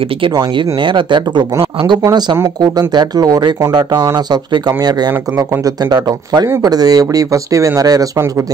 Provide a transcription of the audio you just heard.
Ticket வாங்கிட்டு நேராக தேட்டருக்குள்ளே போனோம். அங்கே போனால் செம்ம கூட்டம், தேட்டரில் ஒரே கொண்டாட்டம். ஆனால் சப்ஸ்கிரைப் கம்மியாக இருக்கு, எனக்கு தான் கொஞ்சம் திண்டாட்டம். வலிமை படத்து எப்படி ஃபஸ்ட் டேவே நிறைய ரெஸ்பான்ஸ் கொடுத்தீங்க.